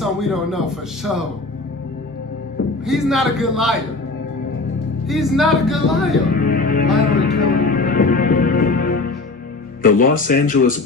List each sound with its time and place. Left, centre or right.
0.0 s a man's voice: centre
2.9 s speech: centre
5.0 s speech: centre
6.3 s music: left
9.8 s speech: left